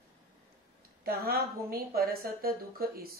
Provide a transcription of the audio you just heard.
તહાં ભૂમિ પરસત દુઃખ.